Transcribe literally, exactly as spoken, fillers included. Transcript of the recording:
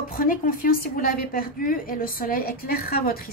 Prenez confiance si vous l'avez perdu et le soleil éclairera votre